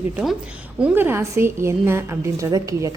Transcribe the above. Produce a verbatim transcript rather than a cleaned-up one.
உங்கள் ராசி என்ன அப்படின்றத கீழே.